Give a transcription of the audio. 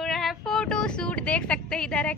हो रहा है फोटो शूट, देख सकते हैं इधर है।